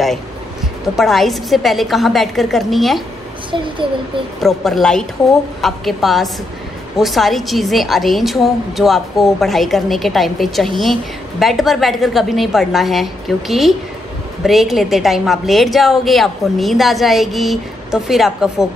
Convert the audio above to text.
जाए। तो पढ़ाई सबसे पहले कहाँ बैठकर करनी है? स्टडी टेबल पे। प्रॉपर लाइट हो, आपके पास वो सारी चीज़ें अरेंज हों जो आपको पढ़ाई करने के टाइम पे चाहिए। बेड पर बैठकर कभी नहीं पढ़ना है, क्योंकि ब्रेक लेते टाइम आप लेट जाओगे, आपको नींद आ जाएगी, तो फिर आपका फोकस।